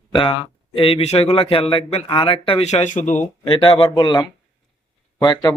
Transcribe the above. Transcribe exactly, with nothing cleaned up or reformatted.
তা এই বিষয়গুলো খেয়াল রাখবেন। আর একটা বিষয় শুধু এটা আবার বললাম, কয়েকটা।